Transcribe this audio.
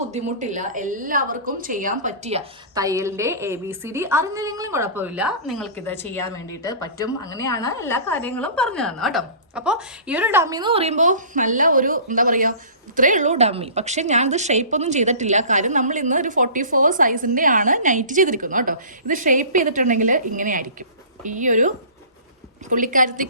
ബുദ്ധിമുട്ടില്ല, എല്ലാവർക്കും ചെയ്യാൻ പറ്റിയ തയ്യലിന്റെ ABCD അറിഞ്ഞില്ലെങ്കിലും കുഴപ്പമില്ല, നിങ്ങൾക്കിത് ചെയ്യാൻ വേണ്ടിയിട്ട് പറ്റും. അങ്ങനെയാണ് എല്ലാ കാര്യങ്ങളും പറഞ്ഞു തന്നത് കേട്ടോ. അപ്പോൾ ഈ ഒരു ഡമ്മി എന്ന് പറയുമ്പോൾ നല്ല ഒരു എന്താ പറയുക, ഇത്രയേ ഉള്ളൂ ഡമ്മി. പക്ഷെ ഞാനിത് ഷേപ്പ് ഒന്നും ചെയ്തിട്ടില്ല. കാര്യം നമ്മൾ ഇന്ന് ഒരു 44 സൈസിന്റെ ആണ് നൈറ്റ് ചെയ്തിരിക്കുന്നത് കേട്ടോ. ഇത് ഷേപ്പ് ചെയ്തിട്ടുണ്ടെങ്കിൽ ഇങ്ങനെയായിരിക്കും. ഈ ഒരു പുള്ളിക്കാരത്തി.